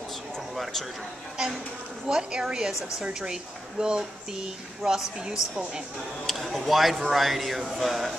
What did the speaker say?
From robotic surgery. And what areas of surgery will the ROS be useful in? A wide variety of